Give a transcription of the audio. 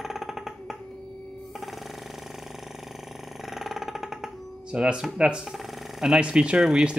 So that's a nice feature. We used to